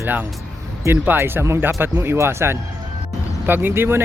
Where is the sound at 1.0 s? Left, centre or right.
Right.